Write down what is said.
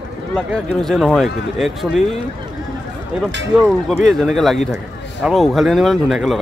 লাগে, কিন্তু যে নহয়, একচুৱেলি একদম পিয়ৰ ওলকবি যেনেকৈ লাগি থাকে, তাৰপৰা উঘালি আনি মানে ধুনীয়াকৈ লগাই।